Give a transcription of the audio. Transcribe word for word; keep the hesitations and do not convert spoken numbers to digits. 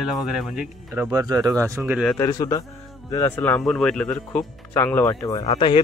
वगैरे म्हणजे रबर जो आहे तो घासून गेलेला आहे, तरीसुद्धा जर असं लांबून बघितलं तर खूप चांगलं वाटतं बघा. आता हे.